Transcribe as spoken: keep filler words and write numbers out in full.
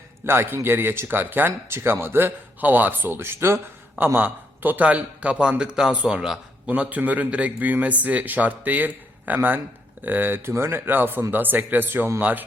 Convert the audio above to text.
Lakin geriye çıkarken çıkamadı. Hava hapsi oluştu. Ama total kapandıktan sonra buna tümörün direkt büyümesi şart değil. Hemen e, tümörün etrafında sekresyonlar.